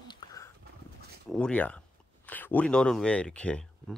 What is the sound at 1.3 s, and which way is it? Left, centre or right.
Speech, centre.